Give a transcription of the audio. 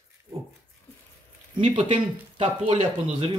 Mi potem ta polja ponazorimo.